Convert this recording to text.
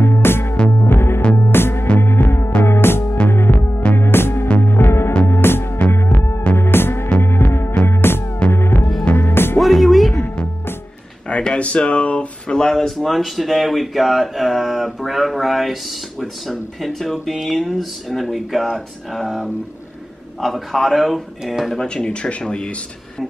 What are you eating? All right guys, so for Lila's lunch today, we've got brown rice with some pinto beans, and then we've got avocado and a bunch of nutritional yeast.